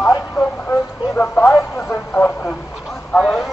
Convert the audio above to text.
Einigungen finden, die wir beide sinnvoll finden. Aber wenn